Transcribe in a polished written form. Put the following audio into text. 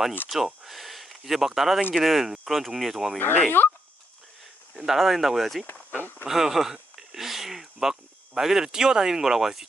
많이 있죠. 이제 막 날아다니는 그런 종류의 도마뱀인데, 날아다닌다고 해야지? 응? 막 말 그대로 뛰어다니는 거라고 할 수 있죠.